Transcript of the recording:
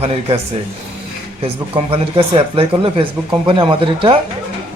কাছে। ফেসবুক কোম্পানির কাছে অ্যাপ্লাই করলে ফেসবুক কোম্পানি আমাদের এটা।